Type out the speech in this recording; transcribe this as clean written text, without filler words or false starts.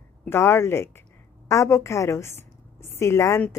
Garlic, avocados, cilantro.